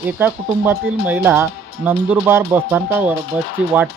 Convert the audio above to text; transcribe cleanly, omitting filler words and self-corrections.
एका कुटुंबातील महिला नंदुरबार बसस्थानकावर बसची वाट.